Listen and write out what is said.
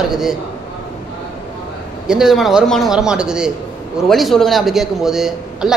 இருக்குது, எந்த விதமான வருமானம் வரமாட்டேங்குது, ஒரு வழி சொல்லுங்களேன் அப்படி கேட்கும்போது அல்லாஹ்.